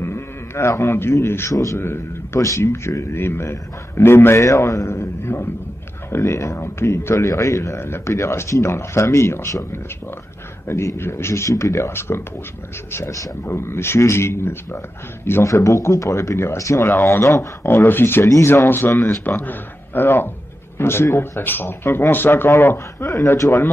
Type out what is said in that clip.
A rendu les choses possibles que les mères ont pu tolérer la pédérastie dans leur famille, en somme, n'est-ce pas? Elle dit, je suis pédéraste comme Proust, Monsieur Gide, n'est-ce pas? Ils ont fait beaucoup pour la pédérastie en la rendant, en l'officialisant, en somme, n'est-ce pas? Alors, en la consacrant. En consacrant, alors, naturellement,